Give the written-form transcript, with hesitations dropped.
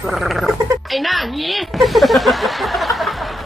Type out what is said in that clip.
ไอ้หน้าหี